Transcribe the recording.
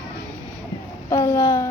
Bala.